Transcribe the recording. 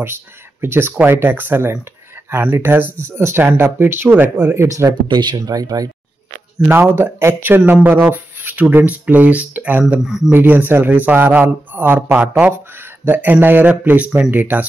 Which is quite excellent, and it has stand up its reputation, right? Now the actual number of students placed and the median salaries are all are part of the NIRF placement data.